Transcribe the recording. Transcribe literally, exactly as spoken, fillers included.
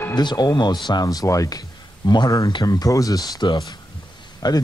This almost sounds like modern composer stuff. I didn't.